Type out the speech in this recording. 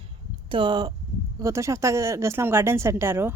তো গত সপ্তাহে গেছিলাম গার্ডেন সেন্টারও।